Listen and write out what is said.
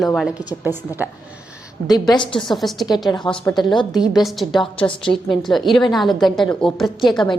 వాళ్ళకి చెప్పేసిందట. The best sophisticated హాస్పిటల్లో the best doctors ట్రీట్మెంట్లో 24 గంటలు ఓ ప్రత్యేకమైన.